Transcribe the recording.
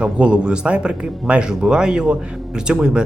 В голову до снайперки, майже вбиваю його, при цьому він мене.